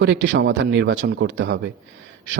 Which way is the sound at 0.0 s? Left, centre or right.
Right.